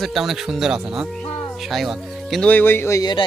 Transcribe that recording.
এটা অনেক সুন্দর আছে না? সাইওয়াল। কিন্তু ওই ওই ওই এটা।